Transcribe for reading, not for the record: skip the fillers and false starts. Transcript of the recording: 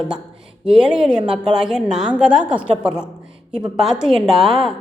தான். ஏழை எளிய மக்களாகிய நாங்கள் தான் கஷ்டப்படுறோம். இப்போ பார்த்தீங்கன்னா.